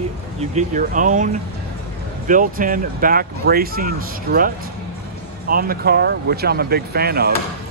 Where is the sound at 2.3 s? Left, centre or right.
Right.